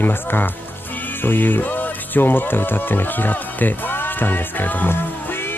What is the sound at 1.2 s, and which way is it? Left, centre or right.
Music, left.